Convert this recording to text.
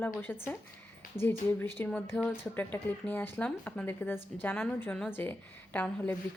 বসেছে। ঝিরঝিরে বৃষ্টির মধ্যেও ছোট্ট একটা ক্লিপ নিয়ে আসলাম আপনাদেরকে জাস্ট জানানোর জন্য যে টাউন হলে।